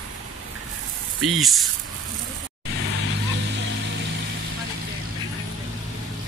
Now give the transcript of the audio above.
Peace.